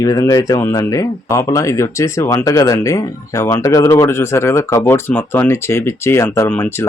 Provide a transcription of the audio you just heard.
ఈ విధంగా అయితే ఉందండి. లోపల ఇది వచ్చేసి వంటగది అండి. వంటగదిలో కూడా చూసారు కదా, కబోర్డ్స్ మొత్తం అన్ని చేపించి అంత మంచి.